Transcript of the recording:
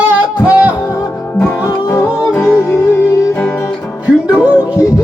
Khua bang i khun du khi.